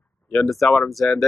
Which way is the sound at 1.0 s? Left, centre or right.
Centre.